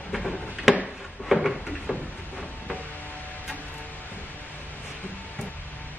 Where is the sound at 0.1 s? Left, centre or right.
Centre.